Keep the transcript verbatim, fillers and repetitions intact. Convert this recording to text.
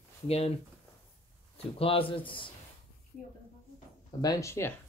Again, two closets, a bench, yeah.